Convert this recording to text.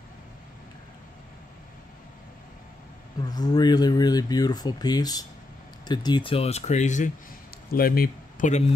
Really, really beautiful piece. The detail is crazy. Let me put them